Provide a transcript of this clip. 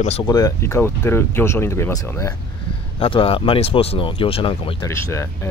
そこでイカを売ってる行商人とかいますよね。あとはマリンスポーツの業者なんかもいたりして、